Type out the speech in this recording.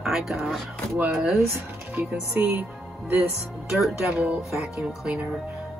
I got was, you can see, this Dirt Devil vacuum cleaner.